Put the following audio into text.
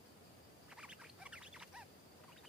(no speech)